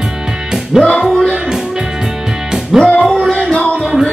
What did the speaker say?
Rolling, rolling on the